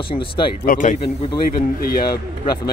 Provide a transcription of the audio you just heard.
The state. We believe in the Reformation.